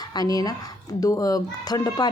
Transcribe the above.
आणि ना थंड पाणी.